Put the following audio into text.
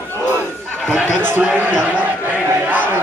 But that's the way you got.